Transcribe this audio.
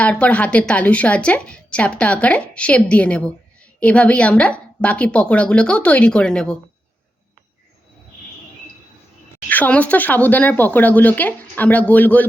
তারপর হাতের তালুর সাহায্যে চ্যাপটা আকারে শেপ দিয়ে নেব। এভাবেই আমরা বাকি পকোড়াগুলোকেও তৈরি করে নেব। সমস্ত সাবুদানার পকোড়াগুলোকে আমরা গোল গোল।